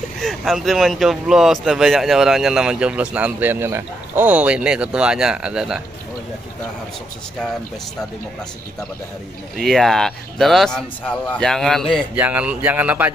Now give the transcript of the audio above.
Antri mencoblos, nah banyaknya orangnya nah mencoblos nah antriannya nah. Oh, ini ketuanya ada nah. Oh ya, kita harus sukseskan pesta demokrasi kita pada hari ini. Iya, terus jangan salah jangan pilih. Jangan apa?